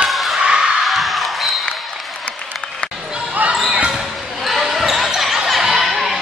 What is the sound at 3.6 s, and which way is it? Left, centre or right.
Basketball bounce, right.